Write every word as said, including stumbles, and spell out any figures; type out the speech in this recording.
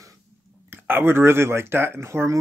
I would really like that in horror movies.